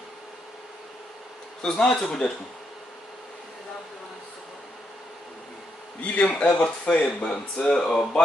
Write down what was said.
Хто знає цього дядьку? Не завжди вона з собою. Вільям Еверт Фейерберн. Це